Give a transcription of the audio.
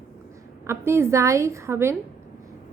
আপনি যাই খাবেন।